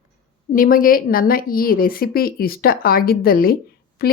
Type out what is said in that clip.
ನಿಮಗೆ ನನ್ನ ಈ ರೆಸಿಪಿ ಇಷ್ಟ ಆಗಿದ್ದಲ್ಲಿ.